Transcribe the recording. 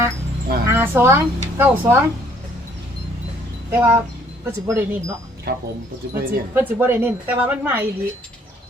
52 92แต่ว่าเพิ่นสิบ่ได้เน้นเนาะ ครับผมเพิ่นสิ เพิ่นสิ บ่ได้เน้น เพิ่นสิบ่ได้เน้นแต่ว่ามันมาอีหลี